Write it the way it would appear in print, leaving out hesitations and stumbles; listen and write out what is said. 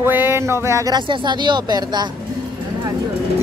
Bueno, vea, gracias a Dios, ¿verdad? Gracias a Dios.